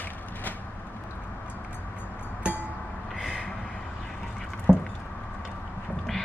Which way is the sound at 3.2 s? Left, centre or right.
Centre.